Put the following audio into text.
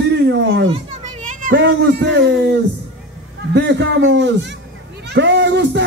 Y niños, con ustedes dejamos con ustedes.